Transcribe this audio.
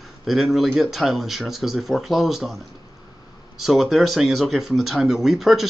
They didn't really get title insurance because they foreclosed on it. So what they're saying is, okay, from the time that we purchased